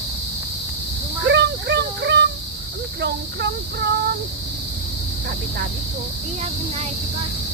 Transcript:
Krong, krong, krong! Krong, krong, krong! Tabi-tabi po. Do you have a knife? Because